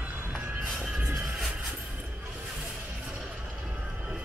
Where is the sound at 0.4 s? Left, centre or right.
Right.